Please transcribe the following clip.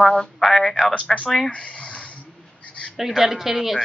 Love by Elvis Presley. Are you dedicating it